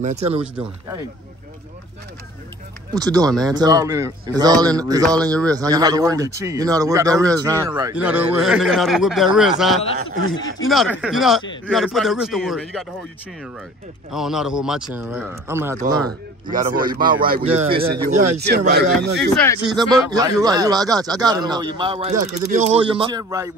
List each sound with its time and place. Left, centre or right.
0.0 s speech: centre
2.9 s speech: centre
10.0 s speech: left
10.7 s speech: centre
14.1 s speech: centre
16.4 s speech: right
19.6 s speech: centre